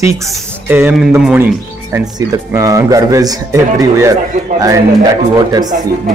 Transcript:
6 a.m. in the morning and see the garbage everywhere and dirty water. See.